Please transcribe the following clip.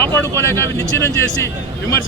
కాపాడుకోలేక అవి నిశ్చయం చేసి విమర్శ.